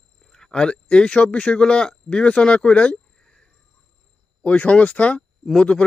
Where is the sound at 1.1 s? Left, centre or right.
Left.